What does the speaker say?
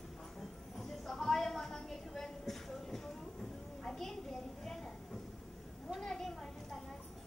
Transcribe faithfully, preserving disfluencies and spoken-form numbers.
എന്ത് സഹായമാണ് അങ്ങേക്ക് വേണ്ടത് ചോദിച്ചോളൂ. അടിയൻ ദരിദ്രനാണ്. മൂന്നടി മണ്ണ് തന്നാൽ.